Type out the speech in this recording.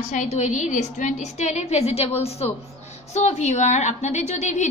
বাসায় তৈরি রেস্টুরেন্ট স্টাইলে vegetable soup. So viewer, আপনাদের যদি